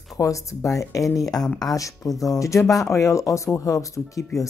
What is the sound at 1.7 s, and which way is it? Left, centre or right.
Speech, left.